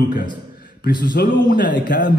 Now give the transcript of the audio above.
Lucas. Pero si solo una de cada